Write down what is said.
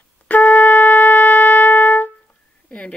And